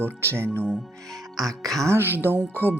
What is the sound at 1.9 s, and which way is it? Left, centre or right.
Speech, right.